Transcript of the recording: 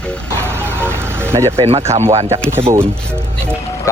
น่าจะเป็นมะขามหวานจากเพชรบูรณ์